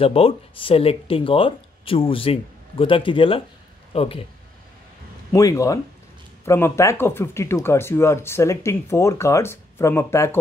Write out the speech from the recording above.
About selecting or choosing. ಗೊತ್ತಾಗ್ತಿದೆಯಲ್ಲ? Okay, moving on. From a pack of 52 cards, you are selecting 4 cards from a pack.